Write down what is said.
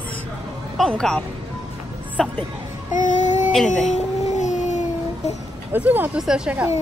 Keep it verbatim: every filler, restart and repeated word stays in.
Phone call. Something. Anything. Was we going through self-checkout?